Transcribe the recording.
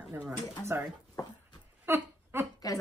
Never mind. Yeah. Sorry. Guys,